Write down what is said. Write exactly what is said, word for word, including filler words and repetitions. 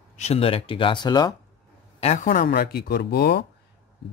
সুন্দর একটি গাছ হলো। এখন আমরা কি করব?